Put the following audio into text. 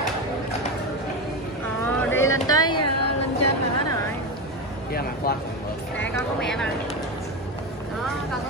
Ờ, đi lên tới lên trên mà hết rồi. Yeah, my clock. Nè, con của mẹ nè. Đó, con của.